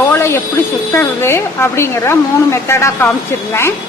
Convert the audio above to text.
ரோலை எப்படி சுற்றுறது அப்படிங்கிற 3 மெத்தடாக காமிச்சிருந்தேன்.